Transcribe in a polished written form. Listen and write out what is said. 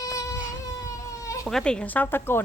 ปกติเขาชอบตะโกน